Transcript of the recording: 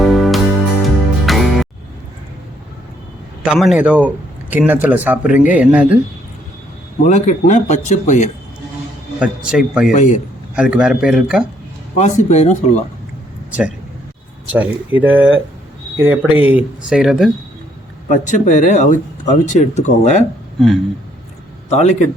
தமன் ஏதோ கிண்ணத்தில் சாப்பிட்றீங்க, என்ன அது? முளைக்கட்டின பச்சை பயிர். பச்சை பயிர். பயிர். அதுக்கு வேறு பேர் இருக்கா? பாசி பயிரும் சொல்லலாம். சரி சரி. இதை எப்படி செய்கிறது? பச்சை பயிரை அவிச்சு எடுத்துக்கோங்க. தாளிக்க.